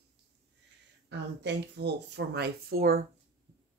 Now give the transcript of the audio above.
I'm thankful for my four